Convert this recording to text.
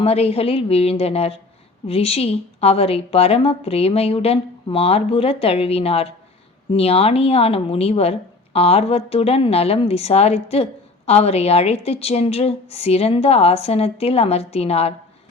தாமரைகளில் வீழ்ந்தனர். ரிஷி அவரை பரம பிரேமையுடன் மார்புற தழுவினார். ஞானியான முனிவர் ஆர்வத்துடன் நலம் விசாரித்து அவரை அழைத்துச் சென்று சிறந்த ஆசனத்தில் அமர்த்தினார்.